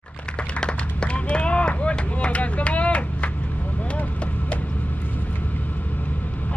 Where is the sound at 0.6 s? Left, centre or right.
Left.